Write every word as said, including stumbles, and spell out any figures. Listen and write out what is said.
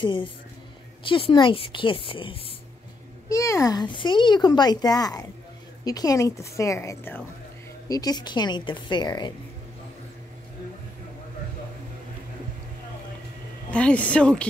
Just nice kisses. Yeah, see, you can bite that. You can't eat the ferret, though. You just can't eat the ferret. That is so cute.